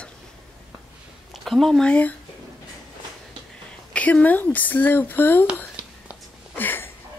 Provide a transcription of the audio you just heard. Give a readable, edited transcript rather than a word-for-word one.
Come on, Maya. Come on, Slow Poo.